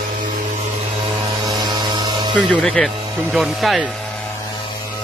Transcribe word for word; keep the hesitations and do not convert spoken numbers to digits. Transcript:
ซึ่งอยู่ในเขตชุมชนใกล้